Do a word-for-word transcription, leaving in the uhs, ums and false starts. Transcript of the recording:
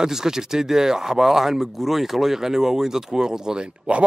Iska jirtay dee xabaalahan maguurooyinka loo yaqaana waaweyn dadku way qodqodeen waxba.